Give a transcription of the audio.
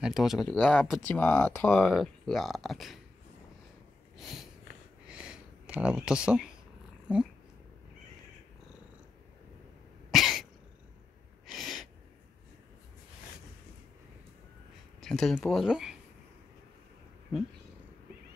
날이 더워져가지고. 으아, 붙지마, 털. 으아. 달라붙었어? 응? 잔털 좀 뽑아줘? 응?